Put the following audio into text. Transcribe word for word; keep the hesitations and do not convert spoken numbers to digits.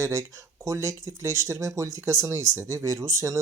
Kolektifleştirme politikasını izledi ve Rusya'nın.